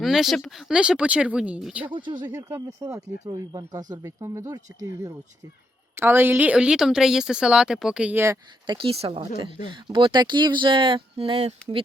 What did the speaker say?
Вони ще почервоніють. Я хочу з огірками салат літровий банка зробити, помидорчики і огірочки. Але і літом треба їсти салати, поки є такі салати. Да. Бо такі вже не від.